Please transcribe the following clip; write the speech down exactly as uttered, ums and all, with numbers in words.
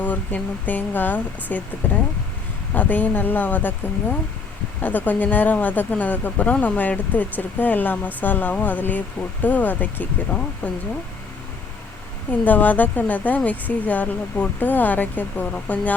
ஒரு கிண்ணம் தேங்காய் சேர்த்துக்கிறேன். அதையும் நல்லா வதக்குங்க. அதை கொஞ்ச நேரம் வதக்குனதுக்கப்புறம் நம்ம எடுத்து வச்சுருக்க எல்லா மசாலாவும் அதிலேயே போட்டு வதக்கிக்கிறோம். கொஞ்சம் இந்த வதக்குனதை மிக்சி ஜாரில் போட்டு அரைக்க போகிறோம். கொஞ்சம்.